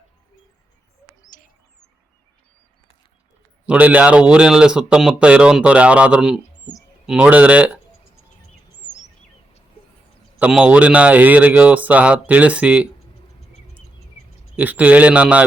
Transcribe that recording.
ನೋಡಿ, ಇಲ್ಲಿ ಯಾರು ಊರಿನಲ್ಲಿ ಸುತ್ತಮುತ್ತ ಇರುವಂಥವ್ರು ಯಾರಾದರೂ ನೋಡಿದರೆ ತಮ್ಮ ಊರಿನ ಹಿರಿಯರಿಗೂ ಸಹ ತಿಳಿಸಿ. ಇಷ್ಟು ಹೇಳಿ ನನ್ನ.